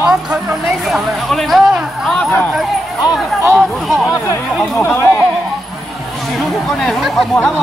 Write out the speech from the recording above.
Ob khaws rau neb xwb.